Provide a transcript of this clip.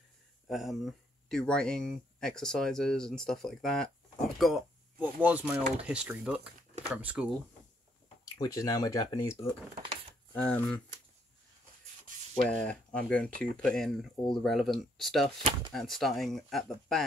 Do writing exercises and stuff like that. I've got what was my old history book from school, which is now my Japanese book, where I'm going to put in all the relevant stuff, and starting at the back.